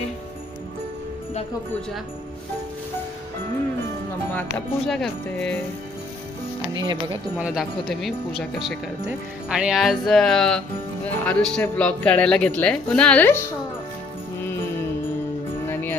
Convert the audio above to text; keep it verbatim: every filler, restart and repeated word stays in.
दाखव पूजा. हम्म, मम्मा आता पूजा करते. आणि हे बघा, तुम्हाला दाखवते मी पूजा कशी करते. आणि आज अ, आरुषने ब्लॉग काढायला घेतलाय, हो ना आरुष? हम्म, आणि.